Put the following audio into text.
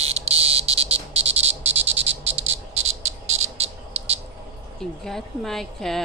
I got my